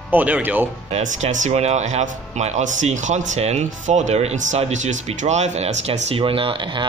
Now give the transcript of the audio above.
Oh, there we go. And as you can see right now, I have my UnSeen content folder inside this USB drive, and as you can see right now, I have